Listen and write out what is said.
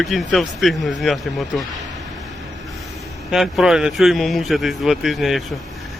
Кінця встигну зняти мотор. Як правильно, чого йому мучитись 2 тижні, якщо.